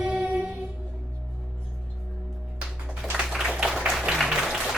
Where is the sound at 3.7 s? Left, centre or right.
Centre.